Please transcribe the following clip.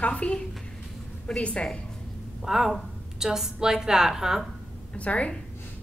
Coffee? What do you say? Wow, just like that, huh? I'm sorry?